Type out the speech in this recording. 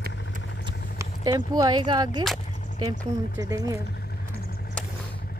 Tempo आएगा आगे, tempo में चढ़ेंगे अब।